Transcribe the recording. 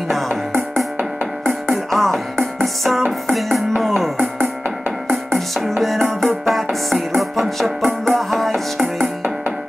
But I need something more than just screwing on the backseat or a punch up on the high street.